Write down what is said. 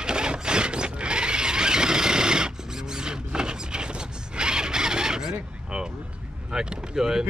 And then when you get in position. Ready? Oh, I go ahead.